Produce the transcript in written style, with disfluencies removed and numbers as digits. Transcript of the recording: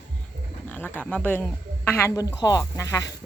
แล้วก็มาเบิงอาหารบนคอกนะคะ